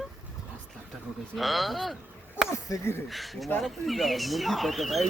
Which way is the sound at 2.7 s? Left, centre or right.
Left.